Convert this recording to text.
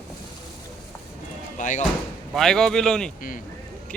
Bhaygaon. Bhaygaon बिलोनी.